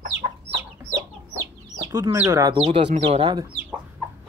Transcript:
Tudo melhorado, ovo das melhoradas.